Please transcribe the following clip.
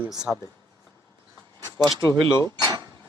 ছাদে। কষ্ট হইল।